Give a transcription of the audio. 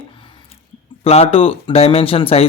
Plot dimension size.